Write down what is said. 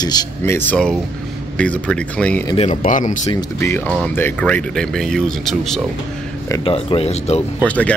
Midsole. These are pretty clean. And then the bottom seems to be that gray that they've been using too. So that dark gray is dope. Of course, they got